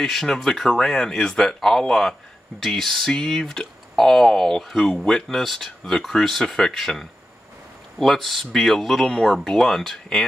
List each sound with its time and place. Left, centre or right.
0.0 s speech: centre